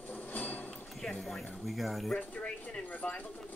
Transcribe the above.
Yeah, we got it. Restoration and revival.